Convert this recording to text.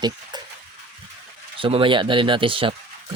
So mamaya dalhin natin sa shop.